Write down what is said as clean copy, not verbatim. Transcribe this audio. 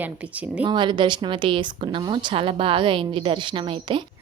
అనిపించింది. అమ్మవారి దర్శనం అయితే చేసుకున్నాము. చాలా బాగా అయింది దర్శనం అయితే.